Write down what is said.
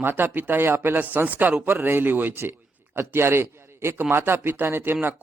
માતા પિતાએ આપેલા સંસ્કાર ઉપર રહેલી હોય છે. અત્યારે એક માતા પિતાને તેમના